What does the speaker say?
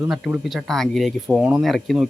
നട്ടുപിടിപ്പിച്ച ടാങ്കിലേക്ക് ഫോണൊന്ന് ഇറക്കി നോക്കി.